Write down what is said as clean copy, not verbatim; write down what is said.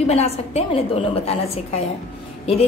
बना सकते हैं, मैंने दोनों बताना सिखाया है। ये।